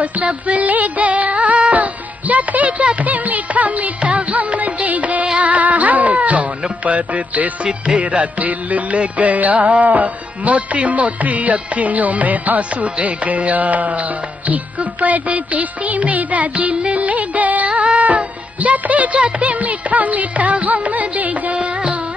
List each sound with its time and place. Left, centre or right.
0.0 s music: right
7.6 s music: right